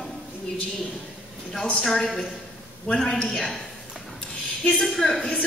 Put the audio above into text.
In Eugene. It all started with one idea. His